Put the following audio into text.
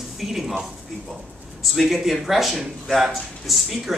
Feeding off of people. So we get the impression that the speaker